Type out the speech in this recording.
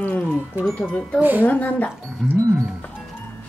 うん、これ食べ、これはなんだ。うん。